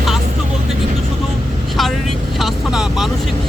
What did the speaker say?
স্বাস্থ্য বলতে কিন্তু শুধু শারীরিক স্বাস্থ্য না, মানসিক।